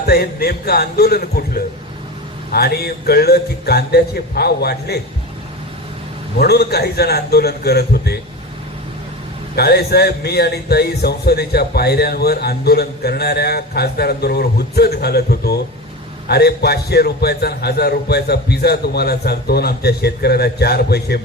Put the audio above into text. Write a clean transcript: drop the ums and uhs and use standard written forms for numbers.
आता हे नेमकं आंदोलन कुठलं? आणि कळलं की कांद्याचे भाव वाढले म्हणून काही जण आंदोलन करत होते. काळेसाहेब, मी आणि ताई संसदेच्या पायऱ्यांवर आंदोलन करणाऱ्या खासदारांबरोबर हुज्जत घालत होतो. अरे, 500 रुपयाचा आणि 1000 रुपयाचा पिझ्झा तुम्हाला चालतो आणि आमच्या शेतकऱ्याला चार पैसे.